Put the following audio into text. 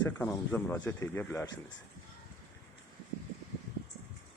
Kanalımıza müraciət edə bilərsiniz.